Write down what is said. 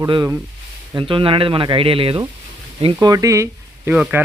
ఇప్పుడు ఎంత ఉందనేది మనకు ఐడియా లేదు. ఇంకోటి ఇగో.